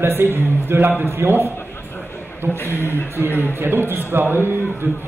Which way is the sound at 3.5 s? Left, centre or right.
Right.